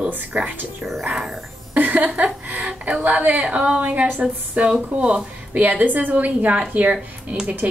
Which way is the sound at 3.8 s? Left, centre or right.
Right.